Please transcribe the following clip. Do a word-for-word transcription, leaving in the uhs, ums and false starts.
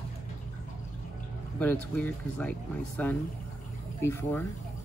But it's weird because, like, my son before,